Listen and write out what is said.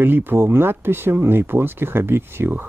Липовым надписям на японских объективах.